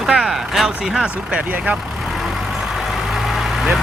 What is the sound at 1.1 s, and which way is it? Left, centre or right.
Speech, right.